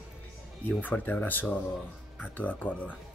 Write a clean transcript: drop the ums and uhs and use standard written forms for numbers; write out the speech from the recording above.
Y un fuerte abrazo a toda Córdoba.